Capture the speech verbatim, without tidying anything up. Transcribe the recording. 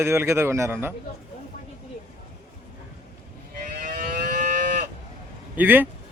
ఐదు వేలకైతే కొన్నారంట. ఇవి?